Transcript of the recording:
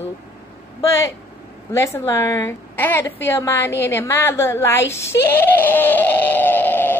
But lesson learned. I had to fill mine in and mine looked like shit.